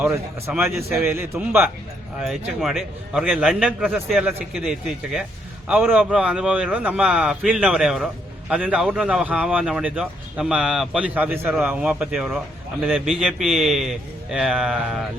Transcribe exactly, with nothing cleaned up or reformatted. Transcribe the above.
ಅವರು ಸಮಾಜ ಸೇವೆಯಲ್ಲಿ ತುಂಬ ಹೆಚ್ಚಿಗೆ ಮಾಡಿ ಅವ್ರಿಗೆ ಲಂಡನ್ ಪ್ರಶಸ್ತಿ ಎಲ್ಲ ಸಿಕ್ಕಿದೆ ಇತ್ತೀಚೆಗೆ. ಅವರು ಒಬ್ಬರು ಅನುಭವ ಇರೋ ನಮ್ಮ ಫೀಲ್ಡ್ನವರೇ ಅವರು. ಅದರಿಂದ ಅವ್ರನ್ನೂ ನಾವು ಆಹ್ವಾನ ಮಾಡಿದ್ದು. ನಮ್ಮ ಪೊಲೀಸ್ ಆಫೀಸರ್ ಉಮಾಪತಿ ಅವರು, ಆಮೇಲೆ B J P.